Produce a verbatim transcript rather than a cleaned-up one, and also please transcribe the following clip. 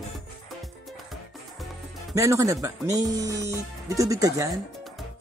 May ano ka na ba? May, may tubig ka dyan?